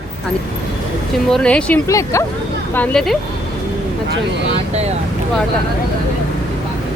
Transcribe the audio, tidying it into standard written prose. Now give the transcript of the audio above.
आणि चिंबोर हे शिंपले आहेत का बांधले ते? अच्छा, वाटा.